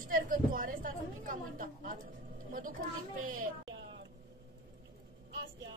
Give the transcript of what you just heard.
Ștergătoare, stați un pic, am uitat. Mă duc un pic pe astea.